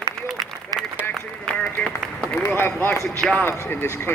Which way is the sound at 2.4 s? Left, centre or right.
Left.